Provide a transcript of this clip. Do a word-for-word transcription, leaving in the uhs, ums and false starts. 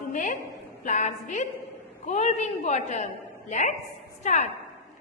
To make flowers with cold drink bottle. Let's start.